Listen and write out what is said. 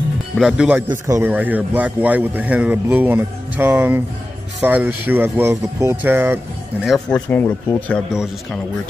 But I do like this colorway right here, black, white with the hint of the blue on the tongue, side of the shoe, as well as the pull tab. And Air Force One with a pull tab though is just kind of weird.